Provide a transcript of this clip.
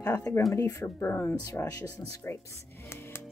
Homeopathic remedy for burns, rashes, and scrapes.